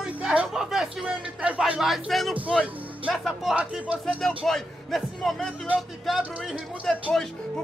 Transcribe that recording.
Enterro, eu vou ver se o MT vai lá e cê não foi. Nessa porra aqui você deu boi. Nesse momento eu te quebro e rimo depois.